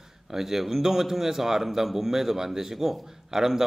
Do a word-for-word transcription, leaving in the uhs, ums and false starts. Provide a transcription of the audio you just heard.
어, 이제 운동을 통해서 아름다운 몸매도 만드시고 아름다운